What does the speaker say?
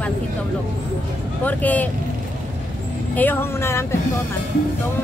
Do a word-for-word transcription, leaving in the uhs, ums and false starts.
Juancito Vlog, porque ellos son una gran persona, son.